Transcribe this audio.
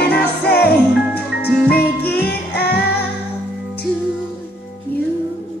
I say to make it up to you?